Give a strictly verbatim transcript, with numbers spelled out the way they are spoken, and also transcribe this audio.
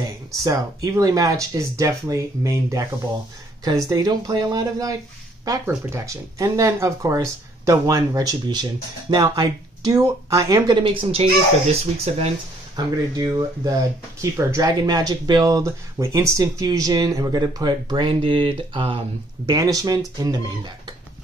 So Evenly Match is definitely main deckable because they don't play a lot of like back row protection. And then of course the one Retribution. Now I do, I am gonna make some changes for this week's event. I'm gonna do the Keeper Dragon Magic build with Instant Fusion, and we're gonna put Branded um, Banishment in the main deck.